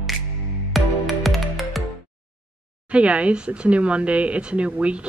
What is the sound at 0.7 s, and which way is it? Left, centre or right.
Music, centre.